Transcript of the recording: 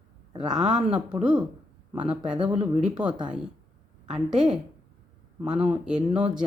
రా అన్నప్పుడు మన పెదవులు విడిపోతాయి. అంటే మనం ఎన్నో.